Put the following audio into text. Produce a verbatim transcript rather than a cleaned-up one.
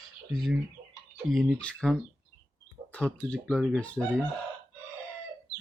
Bizim yeni çıkan tatlıcıkları göstereyim.